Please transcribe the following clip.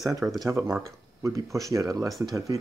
Center of the 10-foot mark would be pushing it at less than 10 feet.